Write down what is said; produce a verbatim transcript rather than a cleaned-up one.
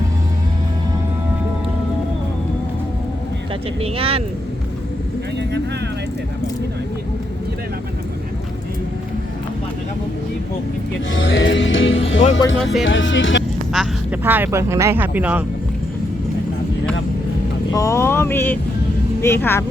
ก็จะมีงาน งั้นงั้นงั้นถ้าอะไรเสร็จอะบอกพี่หน่อยพี่พี่ได้รับมาทำก่อนนะ สามวันนะครับผมยี่สิบหกยี่สิบเจ็ดยี่สิบแปด โอ้ยคนเขาเซ็ต ไปจะพาไปเปิดข้างในค่ะพี่น้อง ตามนี้นะครับ อ๋อ มี นี่ค่ะ